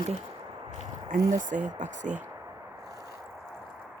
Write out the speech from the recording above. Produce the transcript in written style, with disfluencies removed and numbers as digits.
안 넣었어요, 박스에.